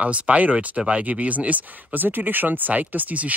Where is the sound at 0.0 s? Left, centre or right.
Right.